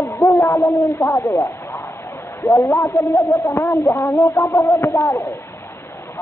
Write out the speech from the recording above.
रब्बुल आलमीन कहा गया कि अल्लाह के लिए जो तमाम जहानों का परवरदिगार है।